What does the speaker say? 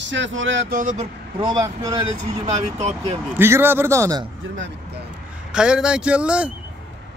Kishi so'rayapti, bir proba qilib ko'raylik, 21 ta olib keldik. 21 dona. 21 ta. Qayerdan keldi?